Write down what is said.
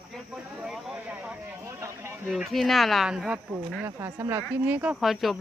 อยู่ที่หน้าลานพ่อปู่นี่แหละค่ะสำหรับคลิปนี้ก็ขอจบ